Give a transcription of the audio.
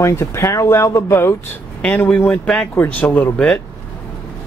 Going to parallel the boat, and we went backwards a little bit.